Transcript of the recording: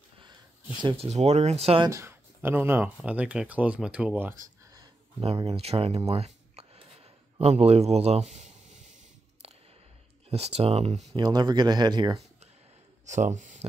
Let's see if there's water inside. I don't know. I think I closed my toolbox. I'm never going to try anymore. Unbelievable though. Just, you'll never get ahead here. So.